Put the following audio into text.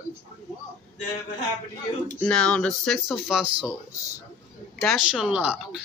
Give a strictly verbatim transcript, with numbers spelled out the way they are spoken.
That ever happened to you? Now, the Six of Vessels. That's your luck.